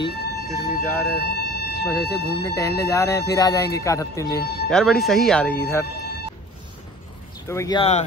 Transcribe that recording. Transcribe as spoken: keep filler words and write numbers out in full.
किस लिए जा रहे हो? बस ऐसे घूमने टहलने जा रहे हैं, फिर आ जाएंगे एक आध हफ्ते में। यार बड़ी सही आ रही है इधर तो भैया।